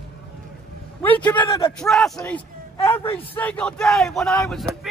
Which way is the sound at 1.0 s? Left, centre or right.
Centre.